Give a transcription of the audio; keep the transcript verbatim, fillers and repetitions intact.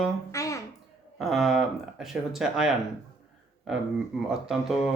আয়ান। আহ, সে হচ্ছে আয়ান, উম, অত্যন্ত।